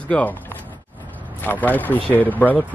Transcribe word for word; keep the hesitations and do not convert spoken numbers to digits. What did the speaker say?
Let's go. All right, appreciate it, brother.